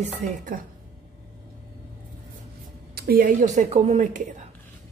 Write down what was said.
Seca. Y ahí yo sé cómo me queda.